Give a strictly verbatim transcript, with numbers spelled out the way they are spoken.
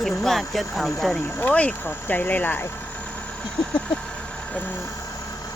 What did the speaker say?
ขึ้นเมื่อจนอันนี้ตัวนี้ โอ้ย ขอบใจหลายๆ เป็น